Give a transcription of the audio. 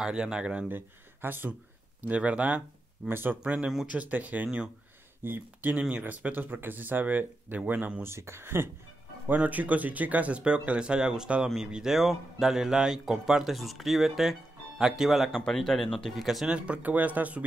Ariana Grande. Asu, de verdad, me sorprende mucho este genio. Y tiene mis respetos porque sí sabe de buena música. Bueno, chicos y chicas, espero que les haya gustado mi video. Dale like, comparte, suscríbete, activa la campanita de notificaciones porque voy a estar subiendo.